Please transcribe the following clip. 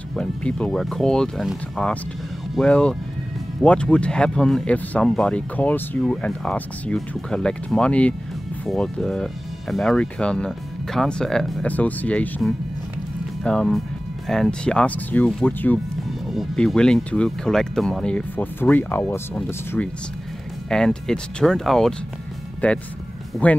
When people were called and asked, well, what would happen if somebody calls you and asks you to collect money for the American Cancer Association? And he asks you, would you be willing to collect the money for 3 hours on the streets? And it turned out that when